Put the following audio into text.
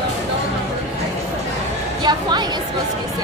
Yeah, flying is supposed to be safe.